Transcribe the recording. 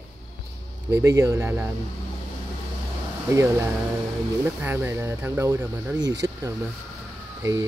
Vì bây giờ là những nấc thang này là thang đôi rồi mà nó nhiều xích rồi mà, thì.